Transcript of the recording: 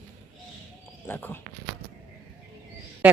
দেখো।